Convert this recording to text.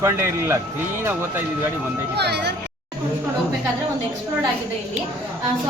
ಕೊಂಡೇ ಇರಲಿಲ್ಲ, ಕ್ಲೀನಾಗಿ ಓದ್ತಾ ಇದ್ದಿದ್ದು ಗಾಡಿ ಒಂದೇ ಕಿತ್ತ. ಕುಳಿತುಕೊಂಡು ಹೋಗ್ಬೇಕಾದ್ರೆ ಒಂದು ಎಕ್ಸ್ಪ್ಲೋಡ್ ಆಗಿದೆ ಇಲ್ಲಿ. ಸೊ.